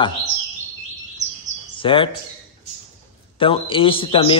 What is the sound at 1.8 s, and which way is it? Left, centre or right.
Speech, centre.